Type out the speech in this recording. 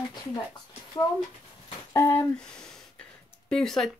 To next from Boots, I